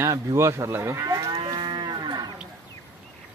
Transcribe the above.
यहाँ भ्युवर्सहरूलाई हो।